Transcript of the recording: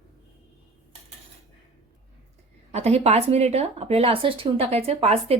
आता हे 5 मिनिटं आपल्याला असंच ठेवून टाकायचं, 5 ते